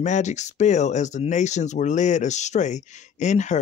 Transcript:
Magic spell as the nations were led astray in her.